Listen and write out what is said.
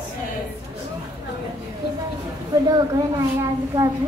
Kidogo na ya.